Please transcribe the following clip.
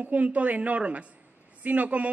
Conjunto de normas, sino como